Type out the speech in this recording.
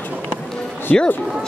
You're